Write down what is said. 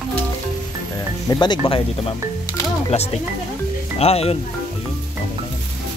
Ayan. May banig ba kayo dito, ma'am? Oh, Plastic. Ah, ayun. Ayun. Okay na yan.